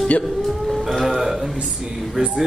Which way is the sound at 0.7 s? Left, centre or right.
Centre.